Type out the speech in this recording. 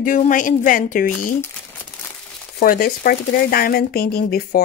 Do my inventory for this particular diamond painting before.